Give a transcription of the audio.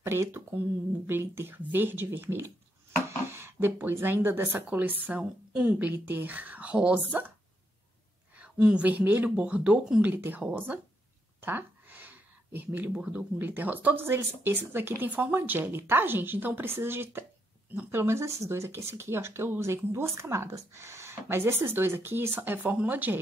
Preto com um glitter verde e vermelho. Depois, ainda dessa coleção, um glitter rosa. Um vermelho bordô com glitter rosa, tá? Vermelho bordô com glitter rosa. Todos eles, esses aqui tem forma jelly, tá, gente? Então, precisa de... Não, pelo menos esses dois aqui, esse aqui eu acho que eu usei com duas camadas. Mas esses dois aqui é fórmula jelly.